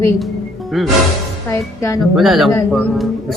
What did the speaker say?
Wait. Kahit gaano Wala lang katagal. Parang.